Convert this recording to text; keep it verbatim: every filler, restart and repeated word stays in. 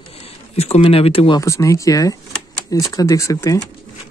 इसको मैंने अभी तक वापस नहीं किया है। इसका देख सकते हैं।